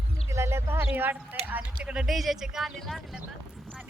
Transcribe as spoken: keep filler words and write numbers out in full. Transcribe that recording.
तिला लय भारी वाटतंय आणि तिकडे डीजेचे गाणे लागले तर आणि.